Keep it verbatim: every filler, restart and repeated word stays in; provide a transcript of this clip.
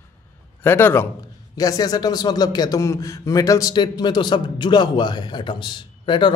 Right और wrong? Gaseous atoms मतलब क्या, तुम मेटल स्टेट में तो सब जुड़ा हुआ है एटम्स, राइट और।